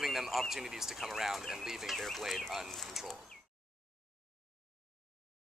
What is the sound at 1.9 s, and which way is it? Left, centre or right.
Speech, centre.